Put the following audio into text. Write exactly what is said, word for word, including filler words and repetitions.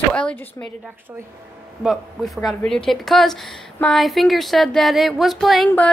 So Ellie just made it actually, but we forgot to videotape because my finger said that it was playing, but.